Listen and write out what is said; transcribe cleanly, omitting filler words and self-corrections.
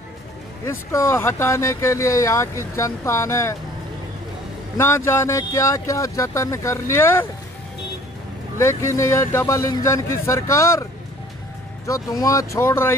इसको हटाने के लिए यहाँ की जनता ने ना जाने क्या क्या जतन कर लिए, लेकिन ये डबल इंजन की सरकार जो धुआं छोड़ रही।